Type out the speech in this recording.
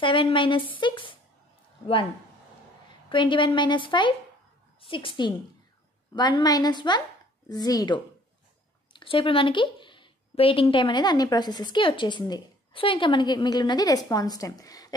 7 minus 6 1, 21 minus 5 16, 1 minus 1 0. So ఇప్పుడు మనకి waiting time అనేది అన్ని ప్రాసెసెస్కి వచ్చేసింది. సో ఇంకా మనకి మిగిలినది రెస్పాన్స్ టైం.